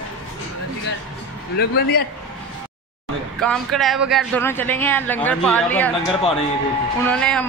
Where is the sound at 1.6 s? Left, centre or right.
Left.